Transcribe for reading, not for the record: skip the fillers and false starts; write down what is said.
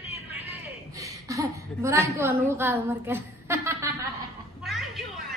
Baraanka waa nagu qaada marka.